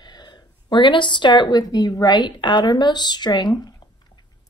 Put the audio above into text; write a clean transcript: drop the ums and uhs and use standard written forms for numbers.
We're going to start with the right outermost string.